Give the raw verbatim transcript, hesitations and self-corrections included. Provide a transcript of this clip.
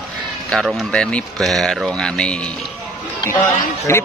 Karo ngenteni barongane. Ini.